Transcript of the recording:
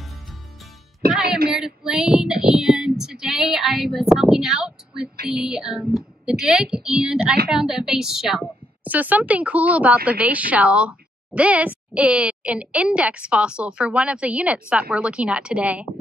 Hi, I'm Meredith Blaine, and today I was helping out with the dig, and I found a vase shell. So something cool about the vase shell, this is an index fossil for one of the units that we're looking at today.